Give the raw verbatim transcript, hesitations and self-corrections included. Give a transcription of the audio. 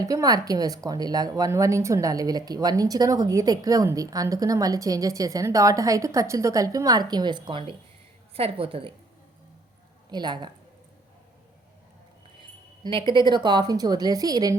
కలిపి మార్కింగ్ వేసుకోండి. ఇలా one one inch ఉండాలి వీళ్ళకి. వన్ ఇంచ్ కానీ ఒక గీత ఎక్కువే ఉంది, అందుకనే మళ్ళీ చేంజెస్ చేశాను. డాట్ హైట్ ఖర్చులతో కలిపి మార్కింగ్ వేసుకోండి, సరిపోతుంది. ఇలాగా నెక్ దగ్గర ఒక హాఫ్ ఇంచ్ వదిలేసి ఈ రెండు.